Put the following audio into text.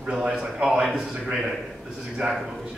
Realize like, oh, this is a great idea. This is exactly what we should